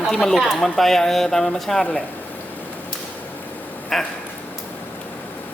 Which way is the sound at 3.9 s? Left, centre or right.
Centre.